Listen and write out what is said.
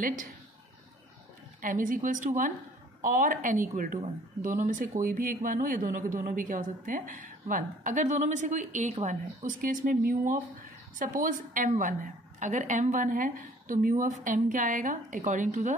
Let m is equals to 1 और n equal to 1, दोनों में से कोई भी एक 1 हो या दोनों के दोनों भी क्या हो सकते हैं, 1। अगर दोनों में से कोई एक 1 है, उस केस में mu of suppose m 1 है, अगर m 1 है तो mu of m क्या आएगा, according to the